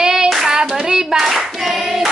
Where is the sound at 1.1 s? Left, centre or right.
Centre.